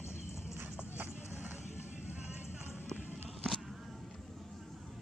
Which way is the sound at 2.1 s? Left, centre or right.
Right.